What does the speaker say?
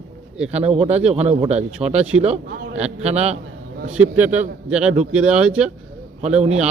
এখানেও ভোট আছে, ওখানেও ভোট আছে, 6টা ছিল, একখানা শিফটের জায়গায় ঢুকিয়ে দেওয়া হয়েছে, ফলে উনি।